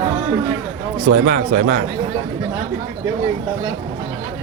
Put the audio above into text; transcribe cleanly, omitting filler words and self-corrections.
สวยมากสวยมาก